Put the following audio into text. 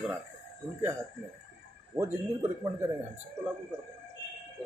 बनाते हैं, उनके हाथ में है। वो जिन जिन को रिकमेंड करेंगे हम सबको लागू कर देंगे।